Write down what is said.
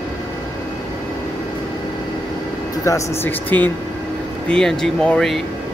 2016 D&G Mori.